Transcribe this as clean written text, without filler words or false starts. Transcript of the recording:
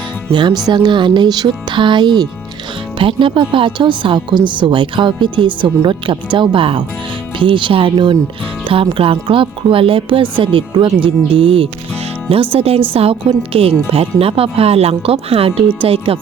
งามสง่าในชุดไทย แพทณปภาเจ้าสาวคนสวยเข้าพิธีสมรสกับเจ้าบ่าว พีชานนท์ท่ามกลางครอบครัวและเพื่อนสนิทร่วมยินดี นักแสดงสาวคนเก่งแพทณปภาหลังคบหาดูใจกับ